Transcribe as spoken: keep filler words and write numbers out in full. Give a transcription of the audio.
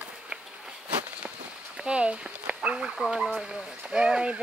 Hey, this is going on very.